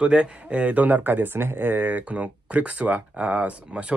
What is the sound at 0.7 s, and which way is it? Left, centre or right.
Speech, right.